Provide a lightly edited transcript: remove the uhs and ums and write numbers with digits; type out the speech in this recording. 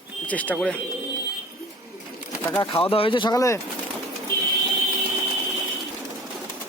চেষ্টা করে। কাকা, খাওয়া দাওয়া হয়েছে সকালে?